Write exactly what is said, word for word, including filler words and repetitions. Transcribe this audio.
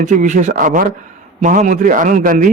यांचे विशेष आभार महामंत्री आनंद गांधी.